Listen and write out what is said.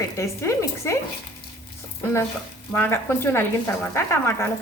పెట్టేసి మిక్సీ బాగా కొంచెం నలిగిన తర్వాత టమాటాలు.